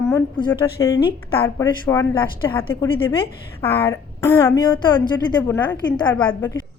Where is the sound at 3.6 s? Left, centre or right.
Centre.